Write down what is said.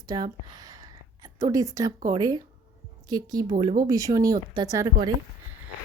এত ডিস্টার্ব করে কে কী বলবো, ভীষণই অত্যাচার করে।